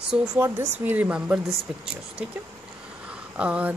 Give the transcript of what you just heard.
So for this we remember this picture, ठीक है।